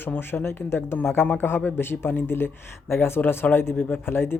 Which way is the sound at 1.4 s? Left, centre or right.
Left.